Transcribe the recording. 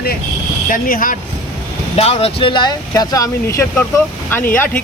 त्यांनी हा डाव रचलेला आहे, त्याचा आम्ही निषेध करतो आणि या ठिकाणी.